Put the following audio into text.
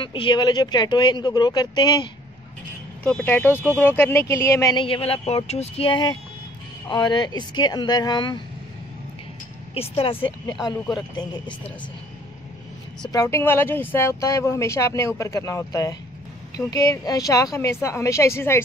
ये वाले जो पोटैटो है इनको ग्रो करते हैं। तो पोटैटोज़ को ग्रो करने के लिए मैंने ये वाला पॉट चूज़ किया है और इसके अंदर हम इस तरह से अपने आलू को रख देंगे। इस तरह से स्प्राउटिंग वाला जो हिस्सा होता है वो हमेशा आपने ऊपर करना होता है, क्योंकि शाख हमेशा हमेशा इसी साइड।